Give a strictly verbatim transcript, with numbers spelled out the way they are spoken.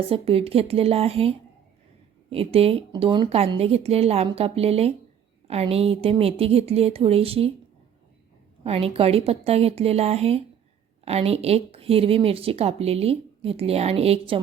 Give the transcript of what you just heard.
असं पीठ घेतलेलं आहे. इथे दोन कांदे घेतले लांब कापलेले आणि इथे मेथी घेतली आहे थोडीशी आणि कढीपत्ता घेतलेला आहे आणि एक हिरवी मिरची कापलेली घेतली आहे आणि एक चमचा.